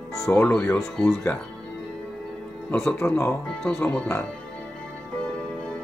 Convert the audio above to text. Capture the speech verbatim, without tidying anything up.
Solo Dios juzga. Nosotros no, no somos nada.